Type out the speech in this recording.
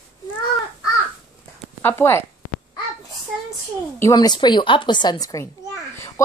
No, up. Up what? Up sunscreen. You want me to spray you up with sunscreen? Yeah.